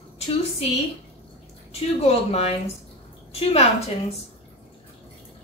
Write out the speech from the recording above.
2 sea, 2 gold mines, 2 mountains.